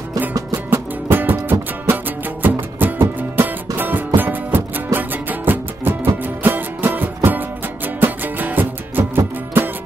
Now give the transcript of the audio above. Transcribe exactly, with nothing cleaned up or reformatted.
(no speech)